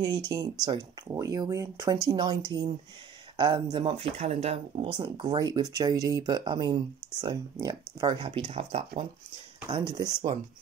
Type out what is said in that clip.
Sorry, what year are we in? 2019. The monthly calendar wasn't great with Jodie, but I mean, so yeah, very happy to have that one. And this one.